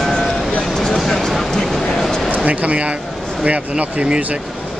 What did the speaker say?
And then coming out, we have the Nokia Music.